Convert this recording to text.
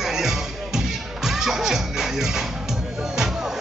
Y'all. Cha-cha now, y'all.